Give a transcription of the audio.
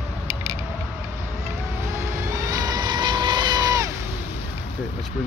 Okay, let's bring